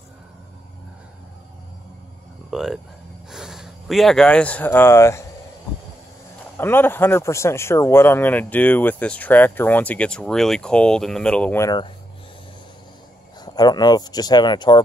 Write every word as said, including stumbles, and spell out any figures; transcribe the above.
But, but yeah, guys, uh, I'm not a hundred percent sure what I'm gonna do with this tractor once it gets really cold in the middle of winter. I don't know if just having a tarp